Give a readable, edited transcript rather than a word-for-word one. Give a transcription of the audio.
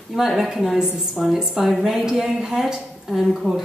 You might recognise this one. It's by Radiohead, called